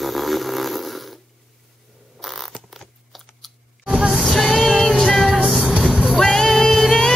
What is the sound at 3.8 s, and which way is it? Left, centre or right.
Music, centre.